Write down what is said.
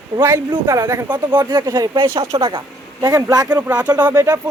Royal blue colour, দেখেন কত gorgeous একটা শাড়ি, প্রায় 700 টাকা। দেখেন ব্ল্যাকের উপর আঁচলটা হবে এটা। ফুল।